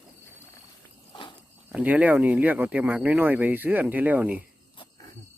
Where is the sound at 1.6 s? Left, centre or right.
Centre.